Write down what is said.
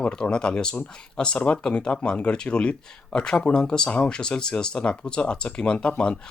वर्तवण्यात आले असून आज सर्वात कमी तापमान गडचिरोलीत 18.6 अंश सेल्सिअस, तर नागपूरचं आजचं किमान तापमान.